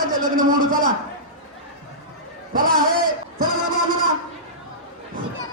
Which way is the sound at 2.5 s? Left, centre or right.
Right.